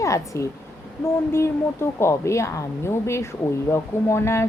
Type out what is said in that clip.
আছে। নন্দীর মতো কবে আমিও বেশ ওই রকম অনায়াসে।